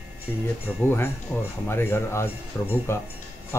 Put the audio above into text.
ये प्रभु हैं और हमारे घर आज प्रभु का।